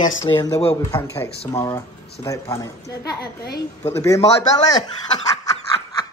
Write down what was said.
Yes, Liam, there will be pancakes tomorrow, so don't panic. There better be. But they'll be in my belly.